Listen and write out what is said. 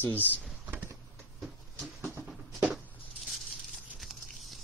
Is.